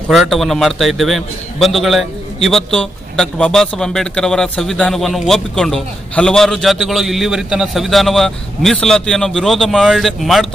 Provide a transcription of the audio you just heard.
ಹೋರಾಟವನ್ನು ಮಾಡ್ತಾ ಇದ್ದೇವೆ. ಬಂಧುಗಳೇ, ಇವತ್ತು ಡಾಕ್ಟರ್ ಬಾಬಾ ಸಾಹೇಬ್ ಅಂಬೇಡ್ಕರ್ ಅವರ ಸಂವಿಧಾನವನ್ನು ಒಪ್ಪಿಕೊಂಡು ಹಲವಾರು ಜಾತಿಗಳು ಇಲ್ಲಿವರೆತನ ಸಂವಿಧಾನವ ಮೀಸಲಾತಿಯನ್ನು ವಿರೋಧ ಮಾಡ್ತಾ.